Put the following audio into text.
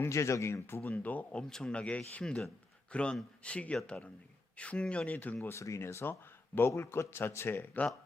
경제적인 부분도 엄청나게 힘든 그런 시기였다는 얘기예요. 흉년이 든 것으로 인해서 먹을 것 자체가